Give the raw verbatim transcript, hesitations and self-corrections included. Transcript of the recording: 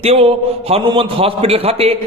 તેઓ હનુમંત હોસ્પિટલ ખાતે.